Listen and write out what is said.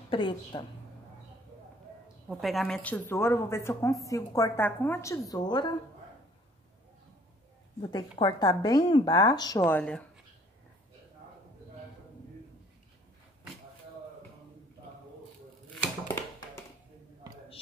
Preta. Vou pegar minha tesoura, vou ver se eu consigo cortar com a tesoura. Vou ter que cortar bem embaixo, olha.